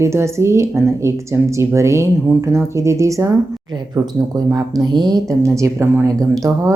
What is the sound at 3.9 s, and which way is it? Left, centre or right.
Speech, right.